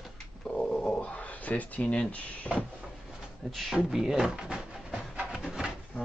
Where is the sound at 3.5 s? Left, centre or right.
Centre.